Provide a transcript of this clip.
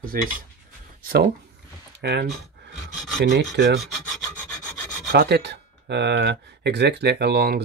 This saw, and you need to cut it exactly along.